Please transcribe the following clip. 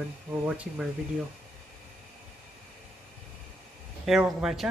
For watching my video. Hey, welcome to my channel.